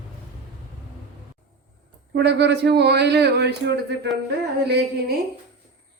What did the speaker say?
ഇവിടെ കുറച്ച് ഓയിൽ ഒഴിച്ചു കൊടുത്തിട്ടുണ്ട്. അതിലേക്ക് ഇനി